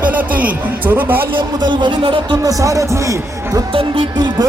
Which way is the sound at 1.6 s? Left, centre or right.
Right.